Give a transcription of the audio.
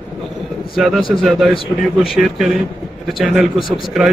ज़्यादा से ज़्यादा इस वीडियो को शेयर करें, मेरे चैनल को सब्सक्राइब।